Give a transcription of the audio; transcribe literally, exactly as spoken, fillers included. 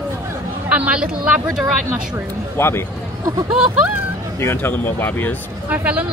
And my little labradorite mushroom. Wabi. You gonna tell them what wabi is? I fell in